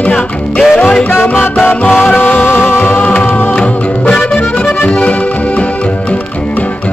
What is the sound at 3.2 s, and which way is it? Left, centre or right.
Music, left.